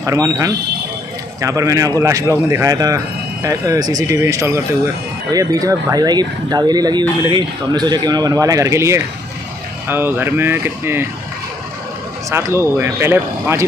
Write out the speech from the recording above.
फरमान खान, जहाँ पर मैंने आपको लास्ट ब्लॉग में दिखाया था CCTV install करते हुए। और ये बीच में भाई भाई की दावेली लगी हुई मिल गई, तो हमने सोचा क्यों ना बनवा लें घर के लिए। और घर में कितने 7 लोग हुए हैं, पहले 5 ही।